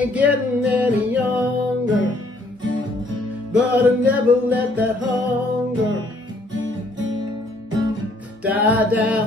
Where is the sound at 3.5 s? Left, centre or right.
Centre.